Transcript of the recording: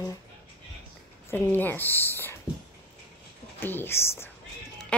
The nest. Beast.